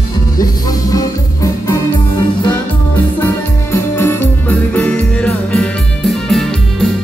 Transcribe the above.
Y cuando que carganta no sale su madriguera.